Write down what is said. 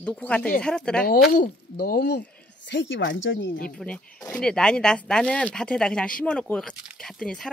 놓고 갔더니 살았더라. 너무 너무 색이 완전히 그냥. 이쁘네. 근데 나는 밭에다 그냥 심어놓고 갔더니 살아.